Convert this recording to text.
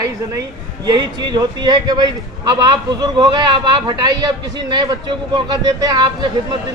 से नहीं, यही चीज़ होती है कि भाई अब आप बुजुर्ग हो गए, अब आप हटाइए, अब किसी नए बच्चों को मौका देते हैं। आपने खिदमत।